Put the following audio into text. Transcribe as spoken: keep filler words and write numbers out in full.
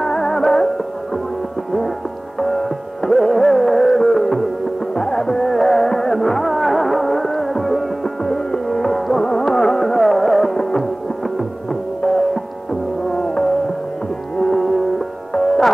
(no speech)